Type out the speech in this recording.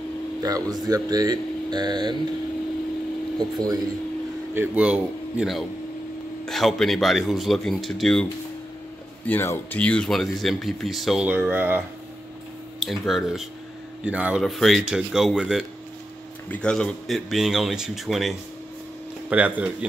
That was the update, and hopefully it will, you know, help anybody who's looking to do, you know, to use one of these MPPSolar inverters. You know, I was afraid to go with it because of it being only 220, but after, you